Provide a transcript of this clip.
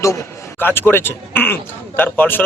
দেবো। কাজ করেছে, তার ফলস্বরূপ।